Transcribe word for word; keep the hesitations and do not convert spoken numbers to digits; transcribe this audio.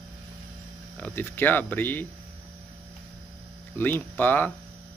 Aí eu tive que abrir, limpar.